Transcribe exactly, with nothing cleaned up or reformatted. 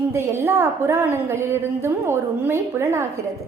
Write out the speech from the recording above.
இந்த எல்லா புராணங்களிலிருந்தும் ஓர் உண்மை புலனாகிறது.